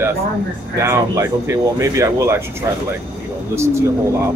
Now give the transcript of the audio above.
Death. Now I'm like, okay, well, maybe I will actually try to, like, you know, listen to the whole album.